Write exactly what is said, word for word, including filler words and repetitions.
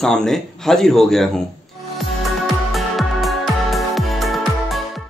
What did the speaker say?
सामने हाजिर हो गया हूँ।